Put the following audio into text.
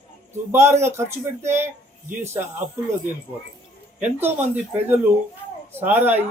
దుబారుగా ఖర్చు పెడితే అప్పుల్లో తేలిపోతాం. ఎంతోమంది ప్రజలు సారాయి.